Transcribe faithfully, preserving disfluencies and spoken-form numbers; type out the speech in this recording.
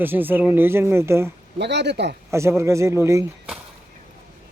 तसे सर्व नियोजन मिळतं. लगा देता. अशा प्रकारचे लोडिंग.